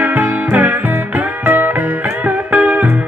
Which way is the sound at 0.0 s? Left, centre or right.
Right.